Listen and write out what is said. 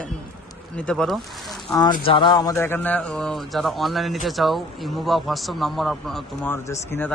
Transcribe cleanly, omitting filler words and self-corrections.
নিতে পারো। আর যারা আমাদের এখানে যারা অনলাইনে নিতে চাও, ইমো বা হোয়াটসঅ্যাপ নাম্বার আপনার তোমার যে স্ক্রিনে।